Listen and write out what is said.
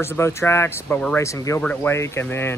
To both tracks, but we're racing Gilbert at Wake and then